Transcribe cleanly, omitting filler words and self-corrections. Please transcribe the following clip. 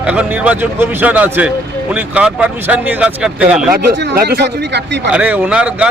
এখন নির্বাচন কমিশন আছে, উনি কার পারমিশন নিয়ে গাছ কাটতে গেলেন? রাজ্য সরকার। আরে ওনার গাছ।